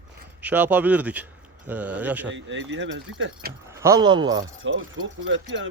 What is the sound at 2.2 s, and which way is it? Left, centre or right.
Speech, right.